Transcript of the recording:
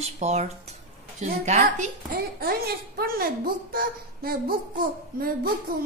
Shportë që është gati. Është një shportë me bukë, me bukë, me bukë.